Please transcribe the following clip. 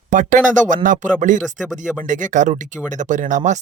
ಪಟ್ಟಣದ ಹೊನ್ನಾಪುರ ಬಳಿ ರಸ್ತೆ ಬದಿಯ ಬಂಡೆಗೆ ಕಾರು ಡಿಕ್ಕಿ ಹೊಡೆದ ಪರಿಣಾಮ.